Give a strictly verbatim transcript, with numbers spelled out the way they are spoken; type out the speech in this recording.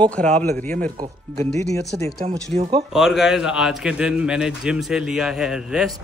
वो खराब लग रही है मेरे को, गंदी नीयत से देखते हैं मछलियों को। और गाइस आज के दिन मैंने जिम से लिया है रेस्ट।